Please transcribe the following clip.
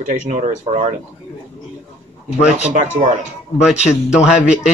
Deportation order is for Ireland. But come back to Ireland. But you don't have.